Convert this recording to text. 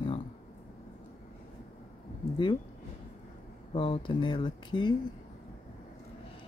Ó. Viu? Volta nela aqui.